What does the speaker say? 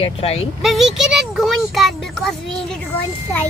Are trying. But we cannot go in car because we need to go in flight.